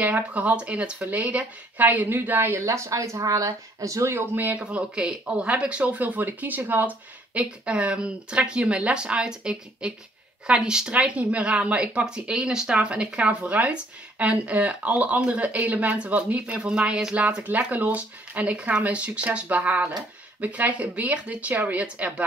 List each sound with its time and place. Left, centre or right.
0.0 s speech: right
2.6 s speech: right
4.4 s speech: right